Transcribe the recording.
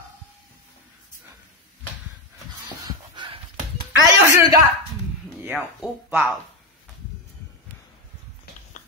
А я уже да. Я упал.